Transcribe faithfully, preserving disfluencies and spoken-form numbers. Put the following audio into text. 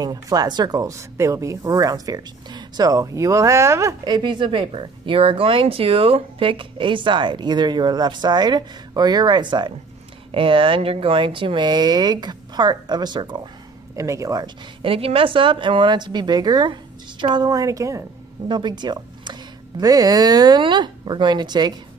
Flat circles. They will be round spheres. So you will have a piece of paper. You are going to pick a side, either your left side or your right side. And you're going to make part of a circle and make it large. And if you mess up and want it to be bigger, just draw the line again. No big deal. Then we're going to take